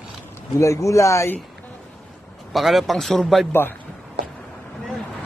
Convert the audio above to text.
Gulay-gulay. Pang survive ba?